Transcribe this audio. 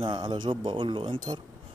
على job أقول له enter.